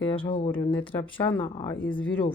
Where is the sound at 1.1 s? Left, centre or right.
Left.